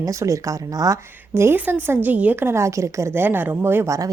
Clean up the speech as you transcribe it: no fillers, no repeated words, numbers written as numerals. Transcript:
என்ன சொல்லியிருக்காருன்னா, ஜேசன் சஞ்சய் இயக்குனராகி இருக்கிறத நான் ரொம்பவே.